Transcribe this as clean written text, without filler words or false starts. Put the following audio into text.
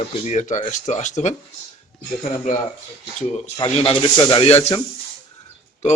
পেরিয়ে এটা আসতে হয়, যেখানে আমরা কিছু স্থানীয় নাগরিকরা দাঁড়িয়ে আছেন। তো।